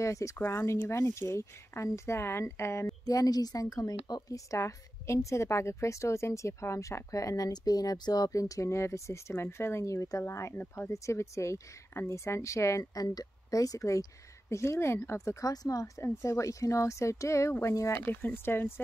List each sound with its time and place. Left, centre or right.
0.0 s a woman's voice: left
3.1 s a woman's voice: left
10.5 s speech: left
10.9 s a woman's voice: left
13.0 s a woman's voice: left
15.5 s speech: left
16.0 s a woman's voice: left
18.3 s speech: left